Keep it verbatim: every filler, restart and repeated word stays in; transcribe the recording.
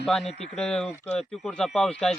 पाणी तिकडे क- तिकडचा पाऊस काय.